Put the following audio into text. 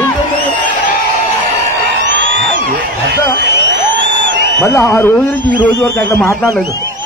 మళ్ళీ ఆ రోజు నుంచి ఈ రోజు వరకు అక్కడ మాట్లాడలేదు.